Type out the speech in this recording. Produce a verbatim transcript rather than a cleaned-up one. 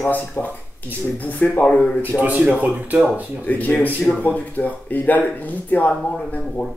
Jurassic Park, qui se fait bouffer par le, le Qui est aussi le producteur aussi. Et qui est aussi le producteur. Et il a littéralement le même rôle.